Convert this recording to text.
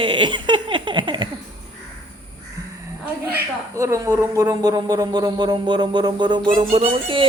ഉറുമ്പ് ഉറുമ്പ് ഉറുമ്പ് ഉറുമ്പ് ഉറുമ്പ് ഉറുമ്പ് ഉറുമ്പ് ഉറുമ്പ് ഉറുമ്പ് ഉറുമ്പ് ഉറുമ്പ് ഉറുമ്പ്.